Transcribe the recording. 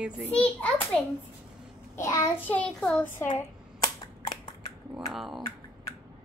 See, it opens. Yeah, I'll show you closer. Wow.